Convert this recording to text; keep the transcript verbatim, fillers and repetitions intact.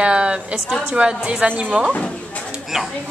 Euh, est-ce que tu as des animaux? Non.